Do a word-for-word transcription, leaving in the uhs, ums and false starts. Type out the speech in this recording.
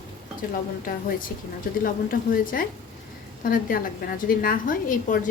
যে লবণটা হয়েছে কিনা। যদি লবণটা হয়ে যায় তাহলে দেওয়া লাগবে না, যদি না হয় এই পর্যায়ে।